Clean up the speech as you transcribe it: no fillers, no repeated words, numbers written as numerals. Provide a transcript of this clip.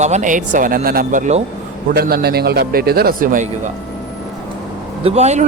787 എന്ന നമ്പറിലോ ഉടൻ തന്നെ നിങ്ങളുടെ അപ്ഡേറ്റ് ചെയ്ത് റെസ്യൂം അയക്കുക. ദുബായിലുള്ള.